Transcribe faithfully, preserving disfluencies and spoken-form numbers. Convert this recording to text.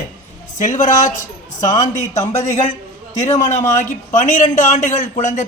செல்வராஜ் சாந்தி தம்பதிகள் திருமணமாகி பனிரெண்டு ஆண்டுகள் குழந்தை.